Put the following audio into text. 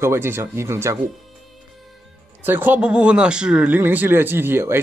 各位进行一定加固。在胯部部分呢，是00系列机体。